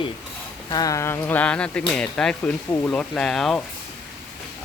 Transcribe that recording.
ทางร้านอัลติเมทได้ฟื้นฟูรถแล้ว